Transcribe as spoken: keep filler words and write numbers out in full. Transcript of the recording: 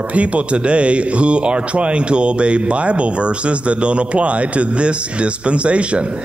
People today who are trying to obey Bible verses that don't apply to this dispensation.